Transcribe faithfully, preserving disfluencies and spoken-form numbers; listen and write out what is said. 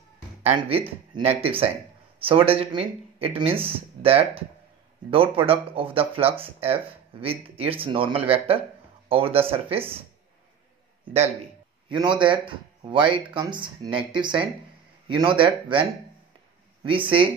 and with negative sign. So what does it mean? It means that dot product of the flux F with its normal vector over the surface del V. You know that why it comes negative sign. You know that when we say